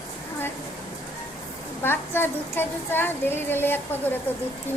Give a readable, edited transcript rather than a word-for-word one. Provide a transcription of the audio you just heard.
বাচ্চা দুধ খাইতে চায়, ডেলি ডেলি এক পা করে তো দুধ কিনে।